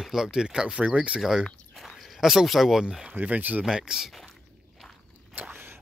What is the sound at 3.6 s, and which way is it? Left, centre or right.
Speech, centre.